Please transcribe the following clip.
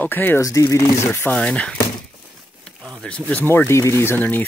Okay, those DVDs are fine. Oh, there's more DVDs underneath.